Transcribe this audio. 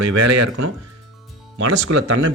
வேலையாக இருக்கணும். மனசுக்குள்ளே தன்னை.